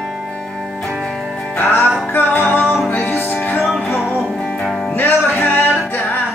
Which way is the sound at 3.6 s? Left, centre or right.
Centre.